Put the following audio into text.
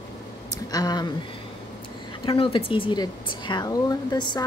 I don't know if it's easy to tell the size.